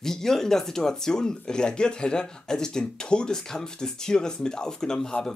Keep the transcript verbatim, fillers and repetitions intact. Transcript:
Wie ihr in der Situation reagiert hätte, als ich den Todeskampf des Tieres mit aufgenommen habe.